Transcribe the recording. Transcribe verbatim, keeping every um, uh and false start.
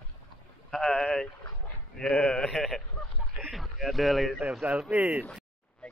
Hai. Ya. Ada lagi saya selfie.